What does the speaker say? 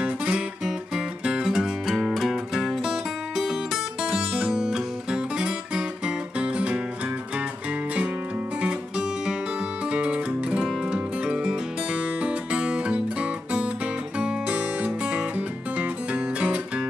(no speech)